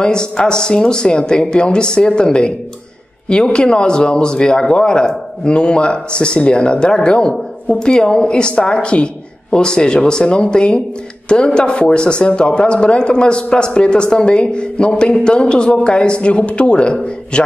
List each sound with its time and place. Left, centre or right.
0.0 s a woman's voice: centre